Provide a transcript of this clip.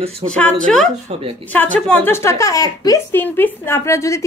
750 টাকা এক পিস, তিন পিস আপনারা যদি।